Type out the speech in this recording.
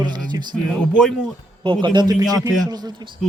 Обойму будемо Вовка, де тобі міняти. чіп розлетівся? Тут.